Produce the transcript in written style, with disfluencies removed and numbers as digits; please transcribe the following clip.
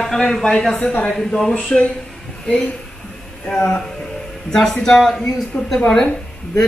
কালারের বাইক আছে তারা কিন্তু অবশ্যই এই জার্সিটা ইউজ করতে পারেন।